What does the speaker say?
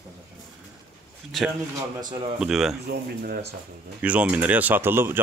Düvemiz var mesela. Bu düve. 110 bin liraya satıldı. 110 bin liraya satıldı.